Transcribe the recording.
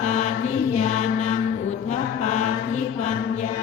Ñāṇaṃ udapādi paññā